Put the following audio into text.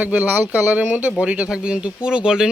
থাকবে লাল কালারের মধ্যে, বডিটা থাকবে কিন্তু পুরো গোল্ডেন।